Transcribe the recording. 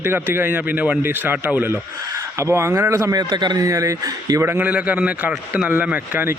കത്തി കഴിഞ്ഞാൽ പിന്നെ വണ്ടി സ്റ്റാർട്ടാവില്ലല്ലോ. അപ്പോൾ അങ്ങനെയുള്ള സമയത്തൊക്കെ പറഞ്ഞു കഴിഞ്ഞാൽ ഇവിടങ്ങളിലൊക്കെ പറഞ്ഞാൽ കറക്റ്റ് നല്ല മെക്കാനിക്.